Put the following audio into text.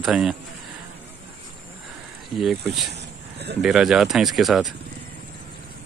हैं। ये कुछ डेरा जात हैं इसके साथ।